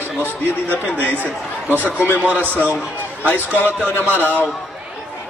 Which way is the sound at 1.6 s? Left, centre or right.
Right.